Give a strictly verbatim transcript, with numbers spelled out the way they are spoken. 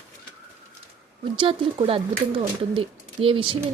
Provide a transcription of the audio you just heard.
విద్యార్థులకు కూడా అద్భుతంగా ఉంటుంది. ఏ విషయమైనా.